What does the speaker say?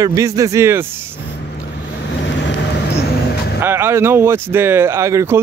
Business is, I don't know what's the agriculture.